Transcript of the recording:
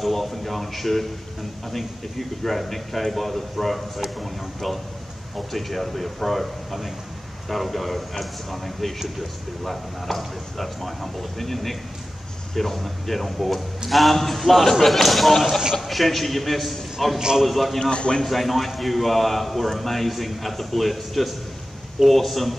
Will often go and shoot, and I think if you could grab Nick Kay by the throat and say, come on, young fella, I'll teach you how to be a pro, I think that'll go. I think he should just be lapping that up. If that's my humble opinion. Nick, get on board. Last question, I promise. Shenshi, you missed. I was lucky enough Wednesday night. You were amazing at the Blitz. Just awesome.